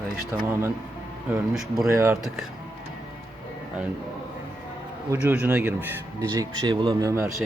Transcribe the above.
Kayış tamamen ölmüş. Buraya artık yani ucu ucuna girmiş. Diyecek bir şey bulamıyorum. Her şey.